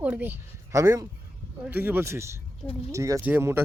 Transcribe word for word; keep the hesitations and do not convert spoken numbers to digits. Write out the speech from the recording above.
করবে। হামিম, তুই কি বলছিস? ঠিক আছে, যে মোটা।